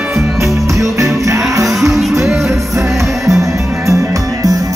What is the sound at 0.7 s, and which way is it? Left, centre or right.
Music, right.